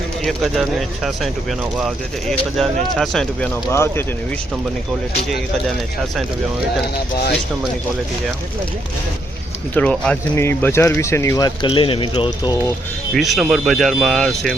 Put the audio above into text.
1066 રૂપિયાનો ભાવ છે. 1066 રૂપિયાનો ભાવ છે અને 20 નંબરની ક્વોલિટી છે. 1066 રૂપિયામાં વેચાણ, 20 નંબરની ક્વોલિટી છે. મિત્રો, આજની બજાર વિશેની વાત કરી લઈને મિત્રો, તો 20 નંબર બજારમાં સેમ.